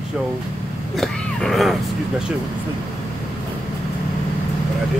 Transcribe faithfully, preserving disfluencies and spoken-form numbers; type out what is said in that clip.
Shows. Excuse me, I should have went to sleep, but I didn't.